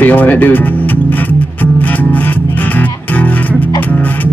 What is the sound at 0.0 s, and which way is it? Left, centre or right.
Music, left.